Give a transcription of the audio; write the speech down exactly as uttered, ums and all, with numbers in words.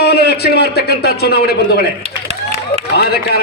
ರಕ್ಷಣೆ ಮಾಡ್ತಕ್ಕಂಥ ಚುನಾವಣೆ ಬಂಧುಗಳೇ. ಆದ ಕಾರಣ.